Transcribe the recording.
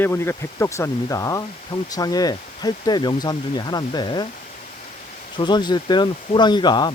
보니까 백덕산입니다. 평창의 8대 명산 중에 하나인데 조선시대 때는 호랑이가